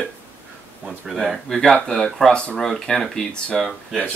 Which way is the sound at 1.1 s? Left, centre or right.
Centre.